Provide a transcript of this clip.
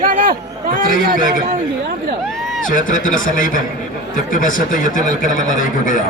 എത്രയും വേഗം ക്ഷേത്രത്തിന് സമീപം തെക്ക് വശത്ത് എത്തി നിൽക്കണമെന്ന് അറിയിക്കുകയാണ്.